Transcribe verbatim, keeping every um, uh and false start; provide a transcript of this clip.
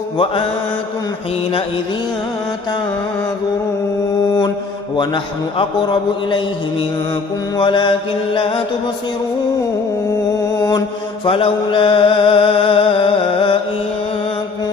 وأنتم حينئذ تنظرون. ونحن أقرب إليه منكم ولكن لا تبصرون. فلولا إن.